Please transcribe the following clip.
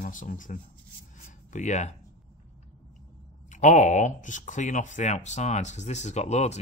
or something. But yeah. Or just clean off the outsides, because this has got loads.